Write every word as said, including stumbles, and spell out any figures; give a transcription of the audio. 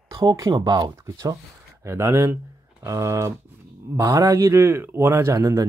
talking about. 그쵸? 예, 나는 어, 말하기를 원하지 않는다는.